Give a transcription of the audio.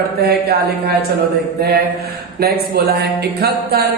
पढ़ते हैं क्या लिखा है, चलो देखते हैं। नेक्स्ट बोला है 71।